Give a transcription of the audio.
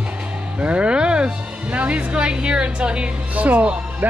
There it is. Now he's going here until he goes home.